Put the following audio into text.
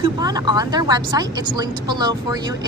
Coupon on their website. It's linked below for you.